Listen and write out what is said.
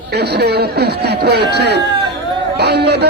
এসে উপস্থিত হয়েছে। বাংলাদেশ।